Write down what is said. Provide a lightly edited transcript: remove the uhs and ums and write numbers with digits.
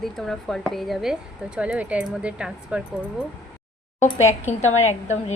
তোমরা ফল পেয়ে যাবে। তো চলো এটা এর মধ্যে ট্রান্সফার করব। ও প্যাক কিন্তু আমার একদম।